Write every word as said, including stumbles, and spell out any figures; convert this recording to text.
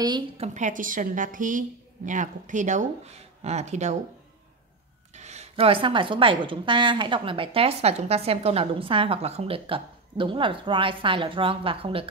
Competition là thi nha, cuộc thi đấu, à, thi đấu. Rồi sang bài số bảy của chúng ta, hãy đọc lại bài test và chúng ta xem câu nào đúng sai hoặc là không đề cập. Đúng là right, sai là wrong và không đề cập.